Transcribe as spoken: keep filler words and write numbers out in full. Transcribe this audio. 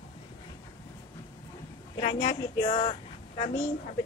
Kiranya video kami sampai.